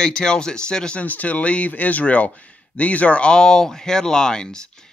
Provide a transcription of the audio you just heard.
Tells its citizens to leave Israel. These are all headlines.